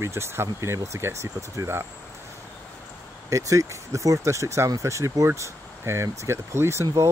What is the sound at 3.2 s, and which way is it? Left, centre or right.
Speech, right.